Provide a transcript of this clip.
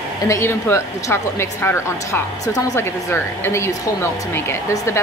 And they even put the chocolate mix powder on top. So it's almost like a dessert. And they use whole milk to make it. This is the best.